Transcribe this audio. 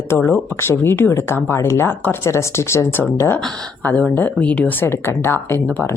എടുത്തോളൂ, പക്ഷേ വീഡിയോ എടുക്കാൻ പാടില്ല, കുറച്ച് റെസ്ട്രിക്ഷൻസ് ഉണ്ട്, അതുകൊണ്ട് വീഡിയോസ് എടുക്കണ്ട എന്ന് പറഞ്ഞു.